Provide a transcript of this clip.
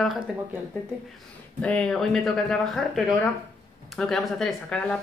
Trabajar, tengo aquí al tete. Hoy me toca trabajar, pero ahora lo que vamos a hacer es sacar a la